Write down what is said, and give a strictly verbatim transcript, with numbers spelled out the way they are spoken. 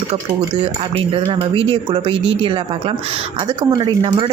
கொடுக்க போகுது அப்படின்றத நம்ம வீடியோக்குள்ளே போய் டீட்டெயிலாக பார்க்கலாம். அதுக்கு முன்னாடி நம்மளோட.